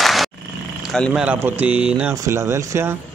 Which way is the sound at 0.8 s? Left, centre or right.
Centre.